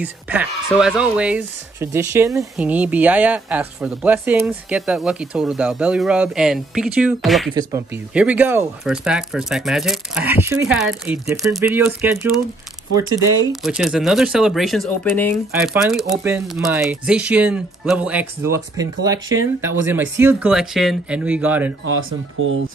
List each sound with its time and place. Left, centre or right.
0.0 s speech: centre
13.5 s speech: centre
22.4 s speech: right